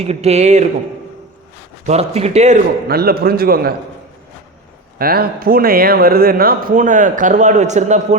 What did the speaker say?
துரத்திக்கிட்டே இருக்கும், துரத்திக்கிட்டே இருக்கும். நல்லா புரிஞ்சுக்கோங்க. பூனை ஏன் வருதுன்னா, பூனை கருவாடு வச்சுருந்தா பூனை.